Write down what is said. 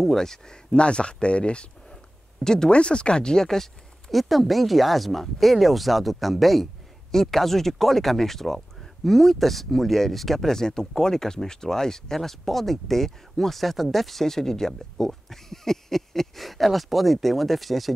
Nas artérias, de doenças cardíacas e também de asma. Ele é usado também em casos de cólica menstrual. Muitas mulheres que apresentam cólicas menstruais, elas podem ter uma certa deficiência de diabetes. Elas podem ter uma deficiência.